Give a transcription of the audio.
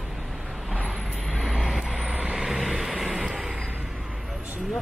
Ya işim yok.